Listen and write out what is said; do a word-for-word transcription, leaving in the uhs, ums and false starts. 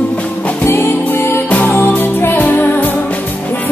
I think we're gonna drown.